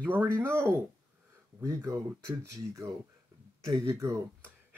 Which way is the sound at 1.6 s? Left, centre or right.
Right.